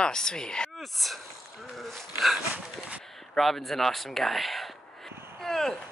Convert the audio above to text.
Oh, sweet. Robin's an awesome guy.